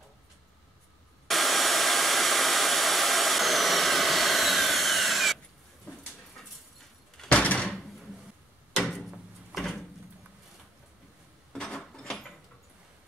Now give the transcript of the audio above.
(no speech)